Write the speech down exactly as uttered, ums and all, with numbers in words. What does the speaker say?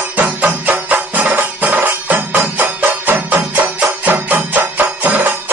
(no speech)